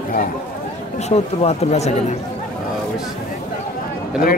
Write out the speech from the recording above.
হ্যাঁ, 70-72 বেচা কিনা। অবশ্যই।